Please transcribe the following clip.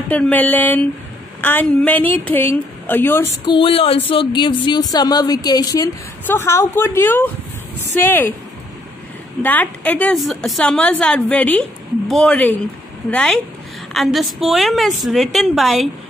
Watermelon and many things. Your school also gives you summer vacation. So how could you say that it is summers are very boring, right? And this poem is written by